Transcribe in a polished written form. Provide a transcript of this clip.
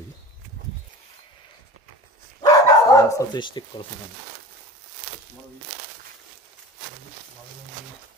撮影してっからその。